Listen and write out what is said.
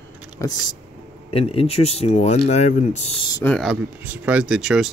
That's an interesting one. I'm surprised they chose